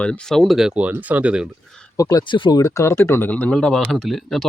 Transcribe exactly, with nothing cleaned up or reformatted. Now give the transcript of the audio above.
Sound കേൾക്കുവാനും സാധ്യതയുണ്ട്. അപ്പോൾ ക്ലച്ച് ഫ്ലൂയിഡ് കറുത്തിട്ടുണ്ടെങ്കിൽ നിങ്ങളുടെ വാഹനത്തിൽ ഞാൻ.